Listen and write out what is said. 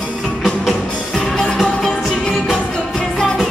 Los pocos chicos con quien salí.